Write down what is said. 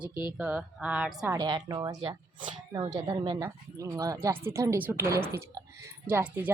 की एक 8, 8:30, 9 वाजता, 9च्या दरम्यान ना जास्ती थंडी सुटलेली असते जास्ती.